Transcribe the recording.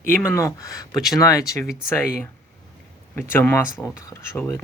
Іменно починаючи від цього масла, от хорошо видно.